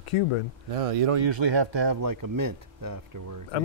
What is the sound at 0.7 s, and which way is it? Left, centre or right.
Speech, right.